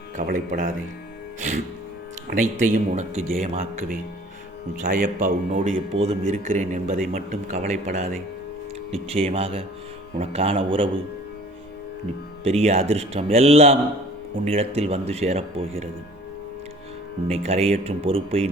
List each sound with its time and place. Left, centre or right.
0.2 s a man's voice: right
2.3 s a man's voice: right
5.0 s a man's voice: right
12.5 s speech: right
17.2 s speech: right